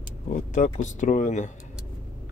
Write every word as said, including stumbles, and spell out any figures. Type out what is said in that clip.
Вот так устроено.